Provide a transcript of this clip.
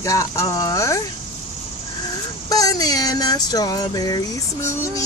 Got our banana strawberry smoothie.